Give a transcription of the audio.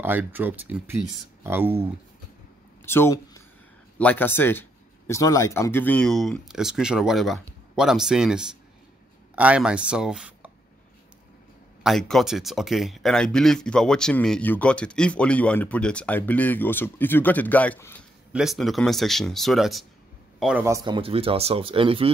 I dropped in peace. Aoo. So, like I said, it's not like I'm giving you a screenshot or whatever. What I'm saying is, I myself, I got it, okay? And I believe if you are watching me, you got it. If only you are in the project, I believe you also, if you got it, guys, let's know in the comment section so that all of us can motivate ourselves. And if you